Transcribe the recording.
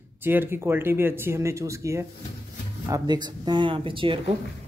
Chair की quality भी अच्छी हमने चूज़ की है, आप देख सकते हैं यहाँ पे चेयर को।